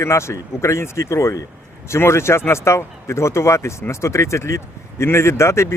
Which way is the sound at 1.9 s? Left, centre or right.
Left.